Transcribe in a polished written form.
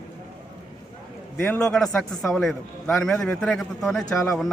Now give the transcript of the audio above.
దేనిలో కూడా సక్సెస్ అవ్వలేదు. దాని మీద వ్యతిరేకతతోనే చాలా ఉన్నాయి.